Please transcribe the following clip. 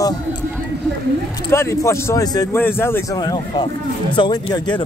Bloody posh I said, "Where's Alex?" I'm like, oh fuck. So I went to go get him.